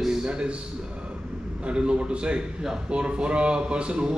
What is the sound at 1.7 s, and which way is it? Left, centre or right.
Speech, right.